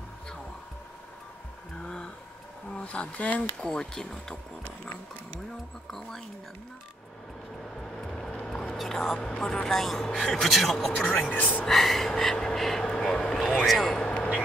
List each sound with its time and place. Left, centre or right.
2.7 s speech: left
3.6 s speech: centre
5.9 s speech: centre
7.8 s vehicle: centre
8.7 s speech: centre
11.0 s speech: left
11.6 s speech: centre
13.7 s speech: centre
13.9 s a sound: centre